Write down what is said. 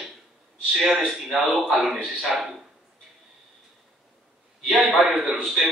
sea destinado a lo necesario. Y hay varios de los temas.